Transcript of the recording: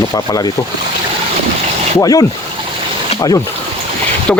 Ano pa pala dito? Oh, ayun! Ayun. Ito.